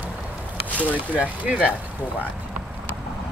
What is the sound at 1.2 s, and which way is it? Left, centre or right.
Speech, right.